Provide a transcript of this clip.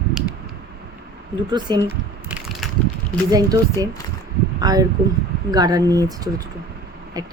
দুটো সেম, ডিজাইনটাও সেম। আর এরকম গার্ডার নিয়েছি ছোটো ছোটো একটা।